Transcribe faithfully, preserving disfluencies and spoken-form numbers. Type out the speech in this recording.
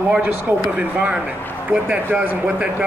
Larger scope of environment, what that does and what that does.